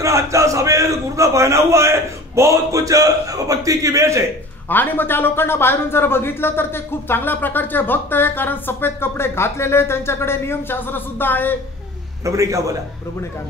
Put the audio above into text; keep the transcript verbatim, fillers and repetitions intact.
इतना अच्छा सफेद कुर्ता पहना हुआ है, बहुत कुछ भक्ति की वेश है। आणि मग त्या लोकांना बाहेरून जर बघितलं तर ते खूप चांगल्या प्रकारचे भक्त आहे, कारण सफेद कपडे घातलेले, त्यांच्याकडे नियमशास्त्र सुद्धा आहे. प्रभु ने क्या बोला? प्रभूने काय?